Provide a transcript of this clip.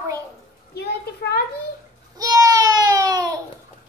You like the froggy? Yay!